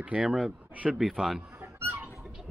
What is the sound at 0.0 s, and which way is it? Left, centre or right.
Speech, centre.